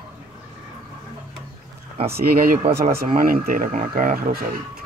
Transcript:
Así el gallo pasa la semana entera con la cara rosadita.